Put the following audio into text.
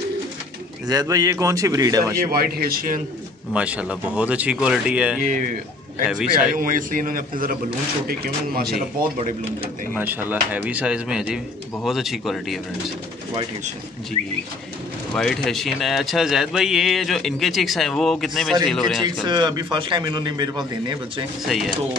ज़ैद भाई, ये कौन सी ब्रीड है? ये वाइट हेशियन। माशाल्लाह बहुत अच्छी क्वालिटी है। ये हैवी साइज हुए, इसलिए इन्होंने अपने ज़रा बलून छोटे किए हुए, माशाल्लाह बहुत बड़े बलून करते हैं। माशाल्लाह हैवी साइज में है जी, बहुत अच्छी क्वालिटी है फ्रेंड्स। वाइट हेशियन जी, वाइट हेशियन है। अच्छा जैद भाई, ये जो इनके चिक्स हैं वो कितने में सेल हो रहे हैं? चिक्स अभी फर्स्ट टाइम इन्होंने मेरे पास देने हैं बच्चे। सही है। तो।